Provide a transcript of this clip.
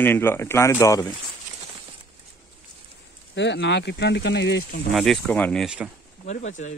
ఇంట్లో ఇట్లాంటి దారుది. నాకు ఇట్లాంటి కన్నా ఇదే ఇష్టం. మరి తీసుకో, మరి నీ ఇష్టం. మరి పచ్చిదా?